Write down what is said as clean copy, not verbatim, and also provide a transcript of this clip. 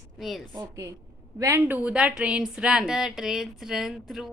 Miles. Okay. When do the trains run? The trains run through.